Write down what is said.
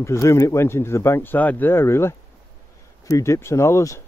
I'm presuming it went into the bankside there, really. A few dips and hollows.